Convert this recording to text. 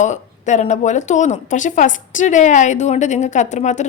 തരണ പോലെ തോന്നും. പക്ഷെ ഫസ്റ്റ് ഡേ ആയതുകൊണ്ട് നിങ്ങൾക്ക് അത്രമാത്രം.